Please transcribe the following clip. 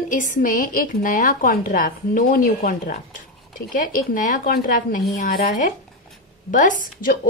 इसमें एक नया contract, no new contract, ठीक है, एक नया कॉन्ट्रैक्ट नहीं आ रहा है, बस जो।